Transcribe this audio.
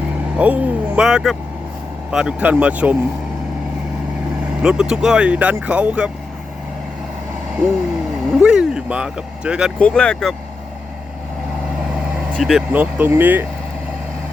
เอามาครับ พาทุกท่านมาชม รถบรรทุกอ้อยดันเขาครับ อู้ยมาครับเจอกันโค้งแรกครับ ทีเด็ดเนาะตรงนี้